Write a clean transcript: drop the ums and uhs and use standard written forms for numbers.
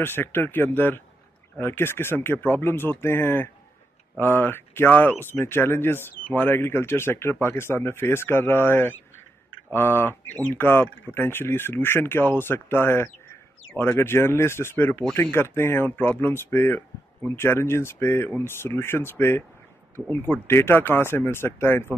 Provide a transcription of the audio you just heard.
Sector के अंदर किस किस्म के प्रॉब्लम्स होते हैं, क्या उसमें चैलेंजेस हमारा एग्रीकल्चर सेक्टर पाकिस्तान में फ़ेस कर रहा है, उनका पोटेंशियली सोल्यूशन क्या हो सकता है, और अगर जर्नलिस्ट इस पर रिपोर्टिंग करते हैं उन प्रॉब्लम्स पे, उन चैलेंजेस पे, उन सॉल्यूशंस पे, तो उनको डेटा कहाँ से मिल सकता है।